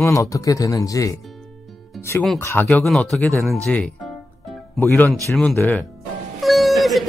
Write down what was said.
어떻게 되는지, 시공 가격은 어떻게 되는지, 뭐 이런 질문들.